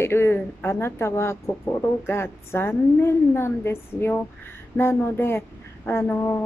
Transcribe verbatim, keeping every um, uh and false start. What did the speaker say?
るあなたは心が残念なんですよ。なので、あの。